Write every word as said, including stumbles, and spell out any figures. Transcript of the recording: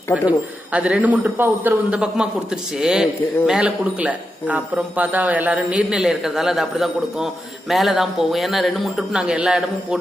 கட்டணும். அது ரெண்டு மூணு ட்ரிப்பா உத்தரவு இந்த பக்கமா கொடுத்துருச்சு, மேல கொடுக்கல. அப்புறம் பார்த்தா எல்லாரும் நீர்நிலை இருக்கிறதால அது அப்படிதான் கொடுக்கும், மேலதான் போகும். ஏன்னா ரெண்டு மூணு ட்ரிப் நாங்க எல்லா இடமும் போட்டு.